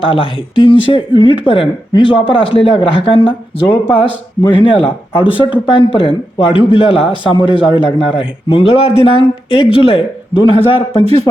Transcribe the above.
आला आहे. 300 युनिटपर्यंत वीज वापर असलेल्या ग्राहकांना जवळपास महिन्याला 68 रुपयांपर्यंत वाढीव बिलाला सामोरे जावे लागणार आहे. मंगळवार दिनांक 1 जुलै 2025.